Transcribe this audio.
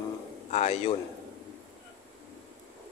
Ayun.